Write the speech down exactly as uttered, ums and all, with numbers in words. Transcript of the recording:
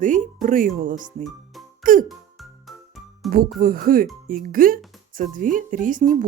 Приголосний К. Букви Г і Ґ – це дві різні букви.